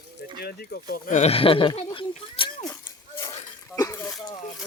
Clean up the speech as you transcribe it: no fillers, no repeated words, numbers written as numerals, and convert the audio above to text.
เดี๋ยวเจอที่กกอกนะ ใครได้กินข้าว ตอนนี้เราก็